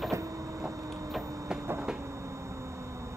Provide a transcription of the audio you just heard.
(no speech)